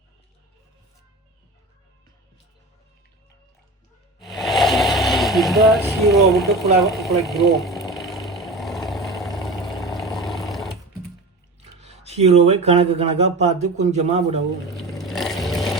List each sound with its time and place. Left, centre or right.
4.2 s vehicle: centre
6.5 s speech: centre
6.8 s speech: centre
7.5 s vehicle: centre
11.6 s speech: right
14.7 s vehicle: centre